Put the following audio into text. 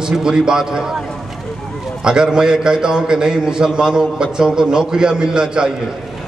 सी बुरी बात है? अगर मैं ये कहता हूं कि नहीं, मुसलमानों बच्चों को नौकरियां मिलना चाहिए।